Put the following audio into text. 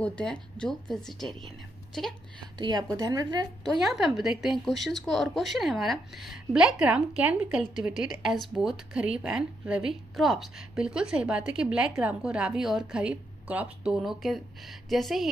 होते हैं जो वेजिटेरियन है। ठीक है, तो ये आपको ध्यान रखना है। तो यहाँ पे हम देखते हैं क्वेश्चंस को, और क्वेश्चन है हमारा black gram can be cultivated as both kharif and rabi crops. बिल्कुल सही बात है कि ब्लैक ग्राम को रबी और खरीफ क्रॉप्स दोनों के जैसे ही।